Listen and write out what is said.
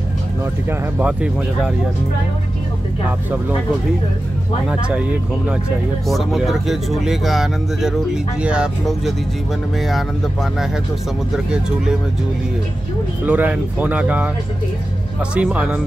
नौटिका है, बहुत ही मज़ेदार जर्नी है। आप सब लोगों को भी आना चाहिए, घूमना चाहिए। समुद्र के झूले का आनंद जरूर लीजिए आप लोग। यदि जीवन में आनंद पाना है तो समुद्र के झूले में झूलिए। Flora and fauna का असीम आनंद।